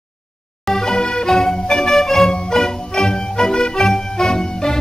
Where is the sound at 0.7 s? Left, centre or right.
Left.